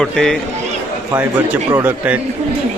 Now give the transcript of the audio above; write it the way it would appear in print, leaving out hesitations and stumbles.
छोटे फायबरचे प्रोडक्ट आहेत.